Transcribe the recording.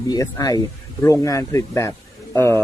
BSI โรงงานผลิตแบบ